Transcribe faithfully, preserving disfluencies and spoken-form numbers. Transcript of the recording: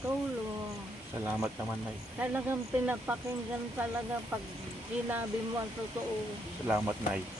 Tulong. Salamat naman, Nay. Talagang pinapakinggan talaga pag sinabi mo ang totoo. Salamat, Nay.